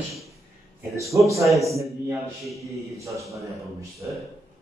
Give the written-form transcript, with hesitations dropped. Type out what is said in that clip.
Teleskop sayesinde dünyanın şekliyle ilgili çalışmalar yapılmıştır.